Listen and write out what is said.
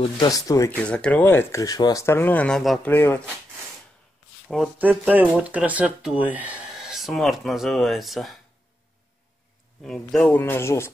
Вот до стойки закрывает крышу, а остальное надо оклеивать вот этой вот красотой. Смарт называется. Довольно жестко.